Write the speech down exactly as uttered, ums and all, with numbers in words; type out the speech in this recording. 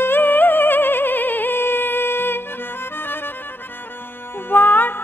वाट.